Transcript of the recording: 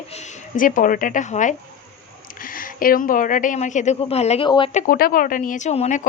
যে পরোটাটা হয়, এরম পরোটাটাই আমার খেতে খুব ভালো লাগে। ও একটা গোটা পরোটা নিয়েছে, ও মনে হয়।